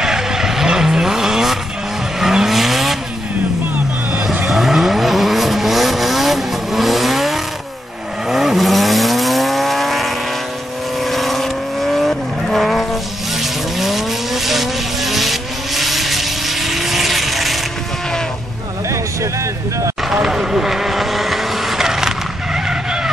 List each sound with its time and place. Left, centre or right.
0.0 s vehicle: centre
3.7 s vehicle: centre
4.5 s vehicle: centre
20.1 s vehicle: centre